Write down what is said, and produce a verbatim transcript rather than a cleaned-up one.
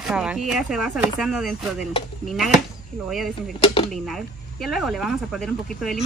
Aquí ya se va suavizando dentro del vinagre. Lo voy a desinfectar con vinagre. Y luego le vamos a poner un poquito de limón.